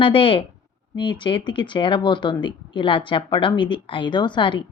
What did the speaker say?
నీ చేతికి చేరబోతోంది. ఇలా చెప్పడం ఇది ఐదోసారి.